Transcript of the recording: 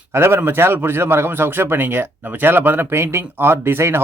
அதே மாதிரி நம்ம சேனல் பிடிச்சதை மறக்காம சப்ஸ்கிரைப் பண்ணிங்க. நம்ம சேனலை பார்த்தீங்கன்னா painting, art, design.